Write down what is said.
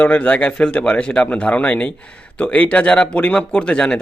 ধরনের জায়গায় ফেলতে পারে সেটা আপনার ধারণাই নেই। তো এইটা যারা পরিমাপ করতে জানে।